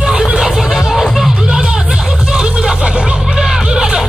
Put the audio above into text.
Give me that. Give me that. Give me that.